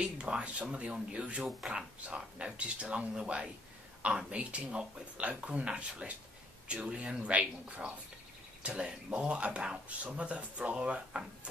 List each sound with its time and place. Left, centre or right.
0.0 s speech: centre